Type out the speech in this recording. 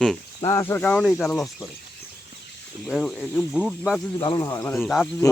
না আসার কারণেই তারা লস করে। ব্রুড মাছ যদি ভালো না হয়, মানে দাঁত যদি।